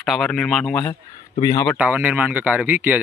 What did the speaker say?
Tower निर्माण हुआ है, तो यहाँ पर टावर निर्माण का कार्य भी किया।